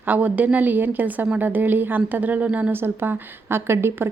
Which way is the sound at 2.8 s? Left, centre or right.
Right.